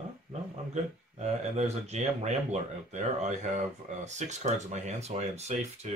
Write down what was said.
No, I'm good. And there's a Jam Rambler out there. I have 6 cards in my hand, so I am safe to